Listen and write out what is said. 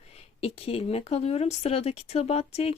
2 ilmek alıyorum. Sıradaki tığ battıya.